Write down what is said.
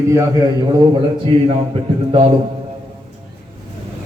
ரீதியாக எவ்வளவு வளர்ச்சியை நாம் பெற்றிருந்தாலும்.